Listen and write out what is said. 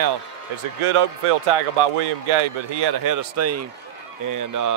It's a good open field tackle by William Gay, but he had a head of steam, and